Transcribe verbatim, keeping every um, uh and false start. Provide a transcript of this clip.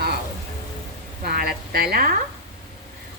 Valathala.